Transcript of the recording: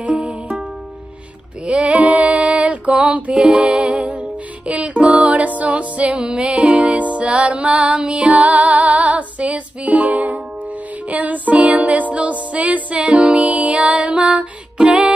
Piel con piel, el corazón se me desarma, me haces bien, enciendes luces en mi alma.